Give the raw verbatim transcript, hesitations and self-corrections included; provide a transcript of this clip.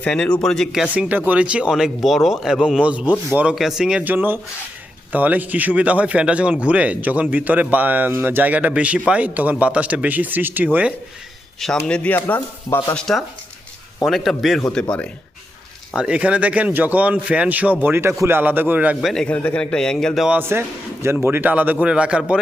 ফ্যানের উপরে যে ক্যাসিংটা করেছি অনেক বড় এবং মজবুত। বড় ক্যাসিংয়ের জন্য তাহলে কী সুবিধা হয়, ফ্যানটা যখন ঘুরে, যখন ভিতরে জায়গাটা বেশি পায় তখন বাতাসটা বেশি সৃষ্টি হয়ে সামনে দিয়ে আপনার বাতাসটা অনেকটা বের হতে পারে। আর এখানে দেখেন যখন ফ্যান সহ বডিটা খুলে আলাদা করে রাখবেন, এখানে দেখেন একটা অ্যাঙ্গেল দেওয়া আছে, যেন বডিটা আলাদা করে রাখার পরে।